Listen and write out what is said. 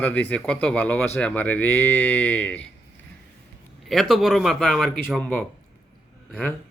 দিছে, কত ভালোবাসে আমারে রে। এত বড় মাথা আমার কি সম্ভব? হ্যাঁ।